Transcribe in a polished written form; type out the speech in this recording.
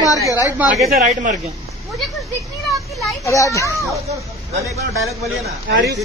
मार के, राइट मार के। आगे से राइट मार के। मुझे कुछ दिख नहीं रहा, आपकी लाइट। अरे मैम एक बार डायलॉग बोलिए ना। Are you?